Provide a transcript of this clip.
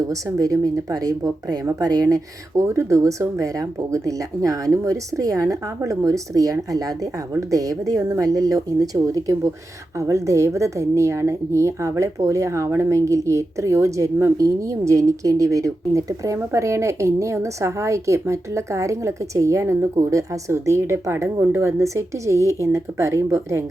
ദിവസം വരും എന്ന് പറയുമ്പോൾ പ്രേമ പറയണേ, ഒരു ദിവസവും വരാൻ പോകുന്നില്ല. ഞാനും ഒരു സ്ത്രീയാണ്, അവളും ഒരു സ്ത്രീയാണ്, അല്ലാതെ അവൾ ദേവതയൊന്നുമല്ലല്ലോ എന്ന് ചോദിക്കുമ്പോൾ അവൾ ദേവത തന്നെയാണ്. നീ അവളെ പോലെ ആവണമെങ്കിൽ എത്രയോ ജന്മം ഇനിയും ജനിക്കേണ്ടി വരും. എന്നിട്ട് പ്രേമ പറയണേ, എന്നെ ഒന്ന് സഹായിക്കേ, മറ്റുള്ള കാര്യങ്ങളൊക്കെ ചെയ്യാനൊന്ന് കൂട്, ആ സുധിയുടെ പടം കൊണ്ടുവന്ന് സെറ്റ് ചെയ്യേ എന്നൊക്കെ പറയുമ്പോൾ രംഗ.